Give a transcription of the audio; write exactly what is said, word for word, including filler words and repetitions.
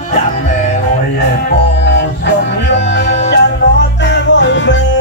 Ya me voy, esposo mío, ya no te volveré.